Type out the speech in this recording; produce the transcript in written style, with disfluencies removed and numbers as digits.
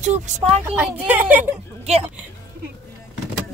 Too sparking again. Get.